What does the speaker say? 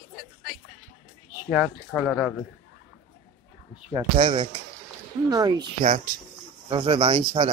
Świat kolorowych światełek. No i świat, proszę Państwa.